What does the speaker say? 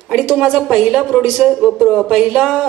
आणि तो माझा पहिला प्रोड्युसर, पहिला.